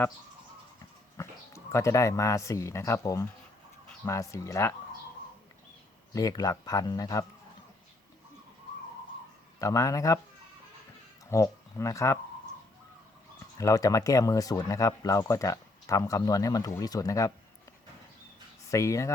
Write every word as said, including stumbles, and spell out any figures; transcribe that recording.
ก็จะได้มาสี่นะครับผม มาสี่ละ เลขหลักพันนะครับ ต่อมานะครับ หกนะครับ เราจะมาแก้มือสูตรนะครับ เราก็จะทำคำนวณให้มันถูกที่สุดนะครับ สี่นะครับ